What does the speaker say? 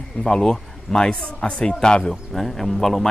Um valor mais aceitável, né? É um valor mais